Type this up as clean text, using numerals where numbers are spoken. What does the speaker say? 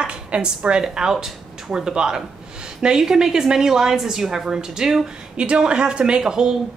And spread out toward the bottom. Now you can make as many lines as you have room to do. You don't have to make a whole